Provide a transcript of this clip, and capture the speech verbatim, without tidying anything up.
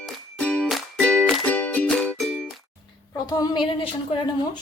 প্রথম মেরিনেশন করে নেবো।